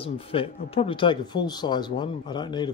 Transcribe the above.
Doesn't fit. I'll probably take a full-size one. I don't need a